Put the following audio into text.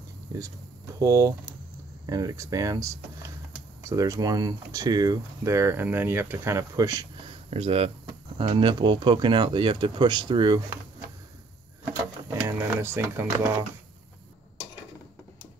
You just pull and it expands. So there's 1, 2 there, and then you have to kind of push. There's a nipple poking out that you have to push through, and then this thing comes off.